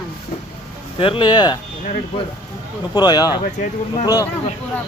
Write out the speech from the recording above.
தெரியலையே. என்ன ரேட் போகுது? 30 ரூபாயா? சேர்த்து. 30 ரூபா.